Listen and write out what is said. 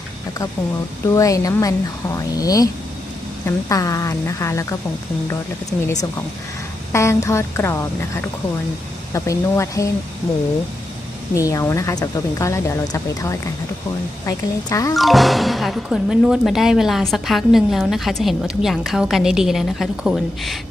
แล้วก็ปรุงรสด้วยน้ำมันหอย น้ำตาลนะคะ แล้วก็ผงปรุงรสแล้วก็จะมีในส่วนของ แป้งทอดกรอบนะคะ ทุกคนเราไปนวดให้หมู เหนียวนะคะจับตัวเป็นก้อนแล้วเดี๋ยวเราจะไปทอดกันค่ะทุกคนไปกันเลยจ้านะคะ ทุกคนเมื่อนวดมาได้เวลาสักพักหนึ่งแล้วนะคะ จะเห็นว่าทุกอย่างเข้ากันได้ดีแล้วนะคะ ทุกคน